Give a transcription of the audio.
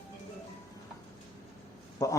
But